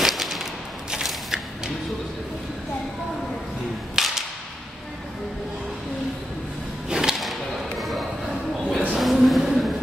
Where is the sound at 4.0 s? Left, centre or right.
Centre.